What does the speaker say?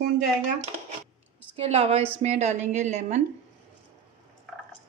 जाएगा। उसके अलावा इसमें डालेंगे लेमन।